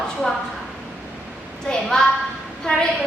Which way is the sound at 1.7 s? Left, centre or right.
Centre.